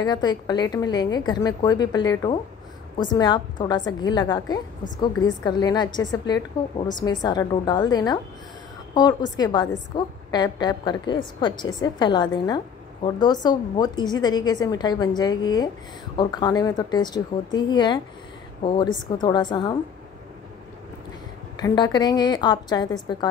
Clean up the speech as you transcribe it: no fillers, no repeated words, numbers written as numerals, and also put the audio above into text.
तो एक प्लेट में लेंगे, घर में कोई भी प्लेट हो उसमें आप थोड़ा सा घी लगा के उसको ग्रीस कर लेना अच्छे से प्लेट को, और उसमें सारा डो डाल देना और उसके बाद इसको टैप टैप करके इसको अच्छे से फैला देना। और दोस्तों बहुत इजी तरीके से मिठाई बन जाएगी ये, और खाने में तो टेस्टी होती ही है। और इसको थोड़ा सा हम ठंडा करेंगे, आप चाहें तो इस पर।